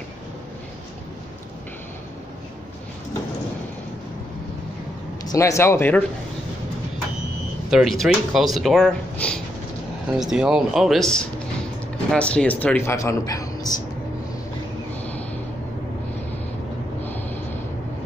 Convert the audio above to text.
It's a nice elevator. 33, close the door. There's the old Otis. Capacity is 3,500 pounds.